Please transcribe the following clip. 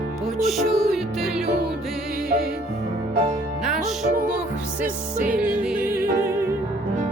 Почуйте, люди, наш Бог всесильний.